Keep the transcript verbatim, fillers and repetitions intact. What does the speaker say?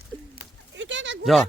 જો.